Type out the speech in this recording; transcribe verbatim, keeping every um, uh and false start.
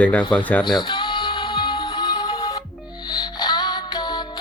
สียงดังฟังชัดนะครับ I got.